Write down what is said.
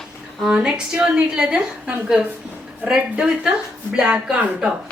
Next വന്നിട്ടുള്ളത് നമുക്ക് read with black ആണ് കേട്ടോ.